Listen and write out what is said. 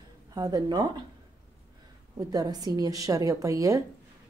هذا النوع والدراسينيا الشريطية.